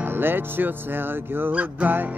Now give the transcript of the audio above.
I let you tell goodbye.